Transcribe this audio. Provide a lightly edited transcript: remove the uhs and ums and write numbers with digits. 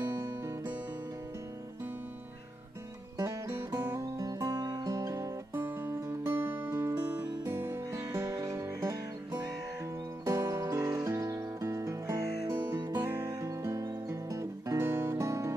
(no speech)